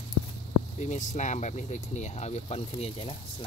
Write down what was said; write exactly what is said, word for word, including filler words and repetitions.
វាមានស្នាមបែបនេះដូចគ្នាឲ្យវាប៉ុនគ្នាអញ្ចឹងណា។